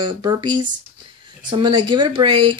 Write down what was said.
Burpees. So I'm going to give it a break.